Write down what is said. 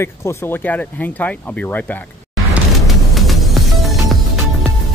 Take a closer look at it. Hang tight. I'll be right back.